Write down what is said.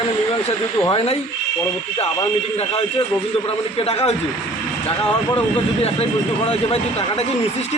মীমাংসা যেহেতু হয় নাই, পরবর্তীতে আবার মিটিং ডাকা হয়েছে, গোবিন্দ প্রামাণিককে ডাকা হয়েছে। ডাকা হওয়ার পরে ওকে যদি একটাই প্রশ্ন করা হয়েছে, ভাই তুই টাকাটা কি নিছিস?